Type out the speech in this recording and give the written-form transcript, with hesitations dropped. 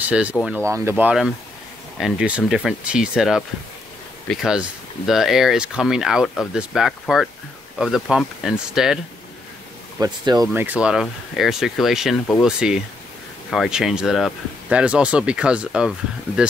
Is going along the bottom and do some different T setup because the air is coming out of this back part of the pump instead, but still makes a lot of air circulation. But we'll see how I change that up. That is also because of this.